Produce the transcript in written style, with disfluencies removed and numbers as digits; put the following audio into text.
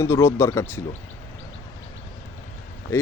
কিন্তু রোদ দরকার ছিল। এই।